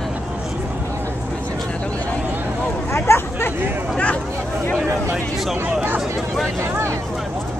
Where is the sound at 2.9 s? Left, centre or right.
Left.